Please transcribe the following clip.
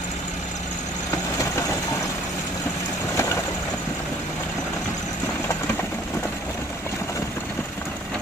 (no speech)